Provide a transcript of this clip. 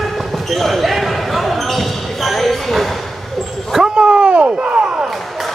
Come on!